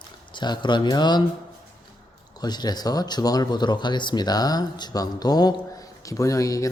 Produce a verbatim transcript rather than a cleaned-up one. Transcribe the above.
자, 그러면 거실에서 주방을 보도록 하겠습니다. 주방도 기본형이긴.